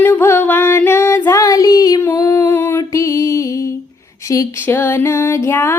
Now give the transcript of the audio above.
अनुभवान झाली मोठी, शिक्षण घ्या.